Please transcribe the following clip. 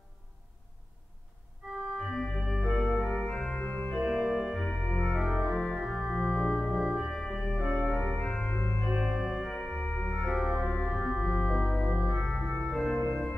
(no speech)